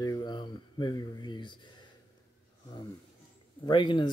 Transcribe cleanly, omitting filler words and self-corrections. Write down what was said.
Do movie reviews. Reagan is